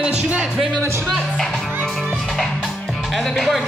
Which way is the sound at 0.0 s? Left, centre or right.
Centre.